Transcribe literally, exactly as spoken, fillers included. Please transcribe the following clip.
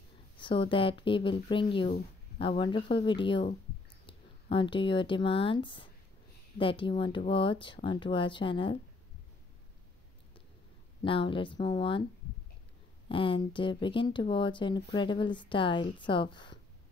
so that we will bring you a wonderful video onto your demands that you want to watch onto our channel. Now let's move on and begin to watch incredible styles of